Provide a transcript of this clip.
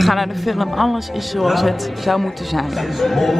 We gaan naar de film. Alles is zoals het zou moeten zijn.